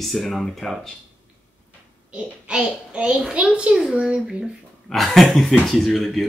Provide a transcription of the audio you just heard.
Sitting on the couch. I think she's really beautiful. You think she's really beautiful?